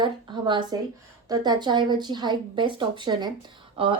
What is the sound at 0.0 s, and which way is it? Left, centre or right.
A woman's voice, centre.